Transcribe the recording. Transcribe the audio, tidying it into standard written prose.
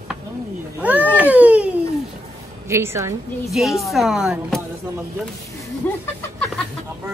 Ay! Jason. Jason. Malas naman dyan.